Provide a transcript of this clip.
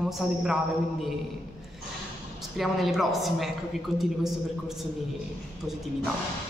Siamo state brave, quindi speriamo nelle prossime, ecco, che continui questo percorso di positività.